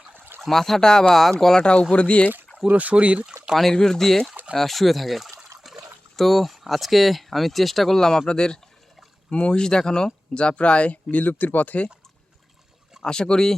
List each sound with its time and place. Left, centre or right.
0.3 s speech: centre
0.8 s speech: centre
1.6 s speech: left
2.7 s speech: right
3.2 s speech: centre
3.6 s speech: centre
5.7 s trickle: centre
6.1 s speech: centre; by 11.9 s left
13.0 s speech: centre